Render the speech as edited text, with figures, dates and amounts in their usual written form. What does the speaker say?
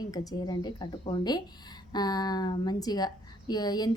ఇంకా చేరండి, కట్టుకోండి మంచిగా. ఎందుకు.